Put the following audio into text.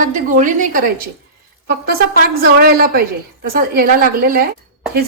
अगदी गोळी नाही करायची, फक्त असा पाक जवळ यायला पाहिजे, तसा यायला लागलेला आहे. हे.